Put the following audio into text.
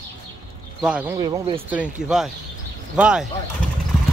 Vai, vamos ver esse trem aqui, vai. Vai.